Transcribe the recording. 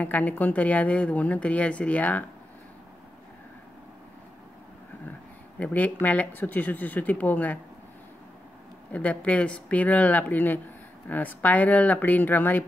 கண்ணுக்கும் தெரியாது, இது ஒன்றும் தெரியாது சரியா. இது அப்படியே மேலே சுற்றி சுற்றி சுற்றி போங்க. இது அப்படியே ஸ்பிரல் அப்படின்னு, ஸ்பைரல் அப்படின்ற மாதிரி.